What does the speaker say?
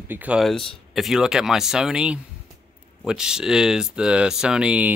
Because if you look at my Sony, which is the Sony